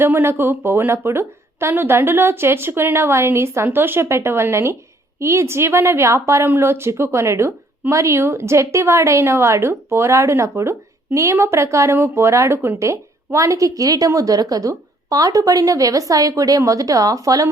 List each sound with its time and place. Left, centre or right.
0.0 s a woman's voice: right